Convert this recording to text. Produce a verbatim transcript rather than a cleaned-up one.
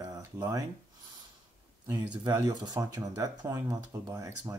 uh, line is the value of the function on that point multiplied by x minus.